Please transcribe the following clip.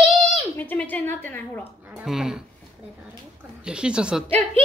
めちゃめちゃになってない、ほら。洗おうかな。これで洗おうかな。いや、ひーちゃんさ。え、ひ